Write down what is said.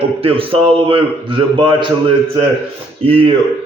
Коптив сало, ви вже бачили це. І.